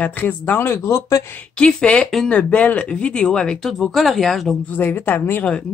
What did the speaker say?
Dans le groupe qui fait une belle vidéo avec tous vos coloriages. Donc, je vous invite à venir.